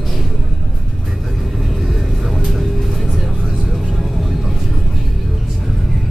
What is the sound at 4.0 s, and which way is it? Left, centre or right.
Vehicle, centre.